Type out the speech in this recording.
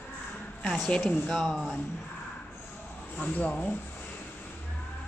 เชสถึงก่อน 3-2